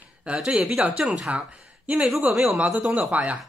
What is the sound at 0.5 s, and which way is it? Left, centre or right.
Speech, right.